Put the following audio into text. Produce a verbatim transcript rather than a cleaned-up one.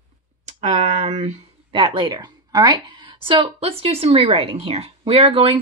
um, that later. All right, so let's do some rewriting here. We are going